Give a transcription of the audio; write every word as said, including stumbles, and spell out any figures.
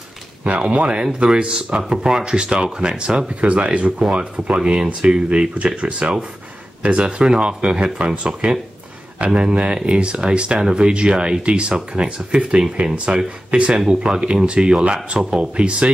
Now on one end there is a proprietary style connector because that is required for plugging into the projector itself. There's a three and a half millimeter headphone socket, and then there is a standard V G A D-sub connector, fifteen pin. So this end will plug into your laptop or P C.